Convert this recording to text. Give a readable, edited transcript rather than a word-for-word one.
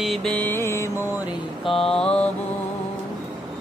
দিবে মোরে কবর।